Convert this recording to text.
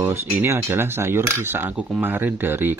Ini adalah sayur sisa aku kemarin dari.